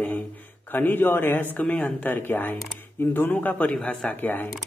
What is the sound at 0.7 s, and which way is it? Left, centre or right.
Speech, left.